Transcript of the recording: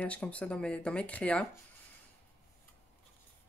Comme ça dans mes créas.